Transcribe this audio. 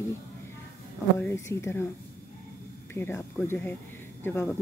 और इसी तरह फिर आपको जो है जब आप।